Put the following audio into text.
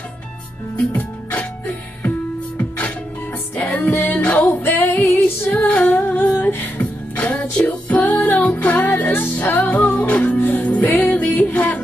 A standing ovation, but you put on quite a show. Really had.